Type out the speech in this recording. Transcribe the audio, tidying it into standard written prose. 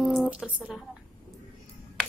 Terserah.